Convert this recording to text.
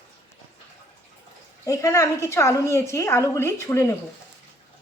এখানে আমি কিছু আলু নিয়েছি, আলুগুলি ছুলে নেব।